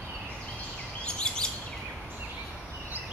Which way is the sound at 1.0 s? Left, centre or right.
Centre.